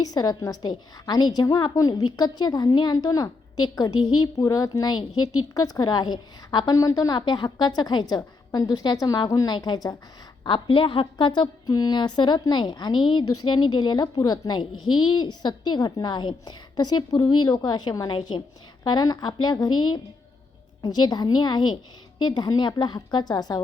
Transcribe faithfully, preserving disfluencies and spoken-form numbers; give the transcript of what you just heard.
सरत नसते. आणि जेव्हा आपण विकतचे धान्य आणतो ना, ते कधीही पुरत नाही, हे तितकंच खरं आहे. आपण म्हणतो ना, आपल्या हक्काचं खायचं पण दुसऱ्याचं मागून नाही खायचं. आपल्या हक्काचं सरत नाही आणि दुसऱ्यांनी दिलेलं पुरत नाही, ही सत्य घटना आहे. तसे पूर्वी लोक असे म्हणायचे, कारण आपल्या घरी जे धान्य आहे ते धान्य आपलं हक्काचं असावं.